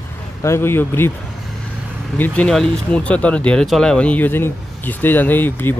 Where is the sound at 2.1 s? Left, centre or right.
Centre.